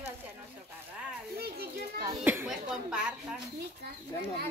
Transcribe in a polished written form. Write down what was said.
Hacia nuestro canal. Y pues compartan.